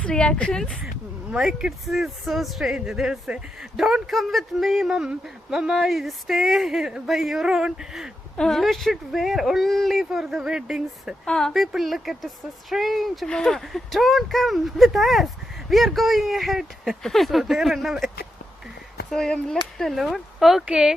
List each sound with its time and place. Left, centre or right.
0.0 s speech: centre
1.5 s speech: centre
8.4 s speech: centre
11.3 s speech: centre
11.5 s speech: centre
13.2 s speech: centre
19.1 s speech: centre
20.7 s speech: centre